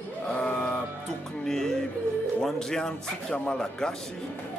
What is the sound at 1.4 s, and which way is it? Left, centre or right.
Music, centre.